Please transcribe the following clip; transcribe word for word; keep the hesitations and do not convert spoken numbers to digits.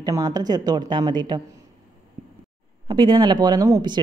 മാത്രം ചേർത്ത് കൊടുത്താൽ മതി കേട്ടോ. അപ്പോൾ ഇതിനെ നല്ലപോലെ ഒന്ന് മൂപ്പിച്ചെടുക്കാം.